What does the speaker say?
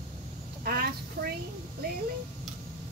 Ice cream, Lily?